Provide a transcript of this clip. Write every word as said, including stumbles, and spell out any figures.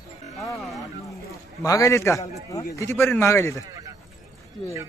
महागायलेत का? कितीपर्यंत महागायलेत?